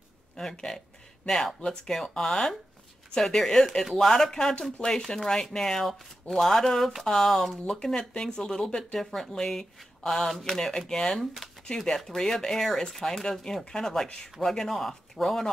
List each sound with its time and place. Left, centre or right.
0.4 s speech: centre
7.6 s speech: centre
14.0 s speech: left
14.4 s speech: centre